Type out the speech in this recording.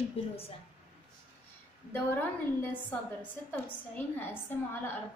البلوزة. دوران الصدر 96 هقسمه على.